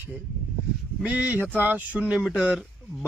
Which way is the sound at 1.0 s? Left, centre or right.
Right.